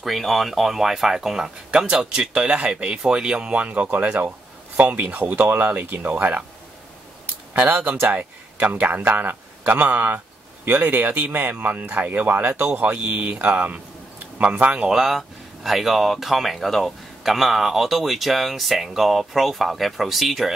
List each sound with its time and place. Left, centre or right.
0.0 s speech: centre; by 3.9 s right
3.9 s speech: right
7.5 s speech: right
14.8 s speech: centre